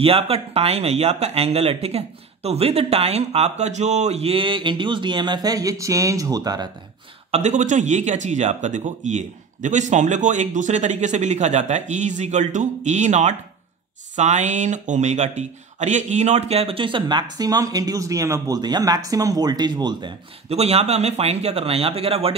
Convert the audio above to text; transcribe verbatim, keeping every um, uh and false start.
ये आपका टाइम है, ये आपका एंगल है, ठीक है। तो विद टाइम आपका जो ये induced E M F है ये चेंज होता रहता है। अब देखो बच्चों ये क्या चीज है आपका, देखो ये देखो इस फॉर्मूले को एक दूसरे तरीके से भी लिखा जाता है, E is equal to E naught sine omega t। और ये ई नॉट क्या है बच्चों, इसे maximum induced E M F बोलते हैं या मैक्सिमम वोल्टेज बोलते हैं। देखो यहां पे हमें फाइंड क्या करना है, यहां पे कह रहा है व्हाट